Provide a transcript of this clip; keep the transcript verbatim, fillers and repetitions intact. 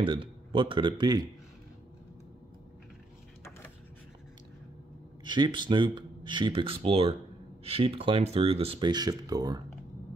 What could it be? Sheep snoop, sheep explore, sheep climb through the spaceship door.